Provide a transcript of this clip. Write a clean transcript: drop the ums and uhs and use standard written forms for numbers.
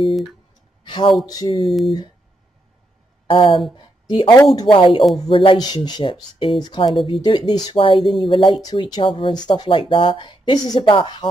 How to the old way of relationships is kind of you do it this way, then you relate to each other and stuff like that. This is about how